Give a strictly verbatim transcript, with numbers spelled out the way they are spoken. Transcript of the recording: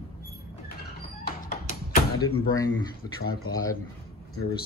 I didn't bring the tripod. There was